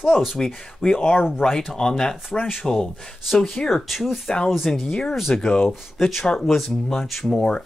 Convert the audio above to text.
Close. We are right on that threshold. So here, 2,000 years ago, the chart was much more